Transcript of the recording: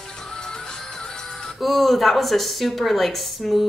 Ooh, that was a super like smooth.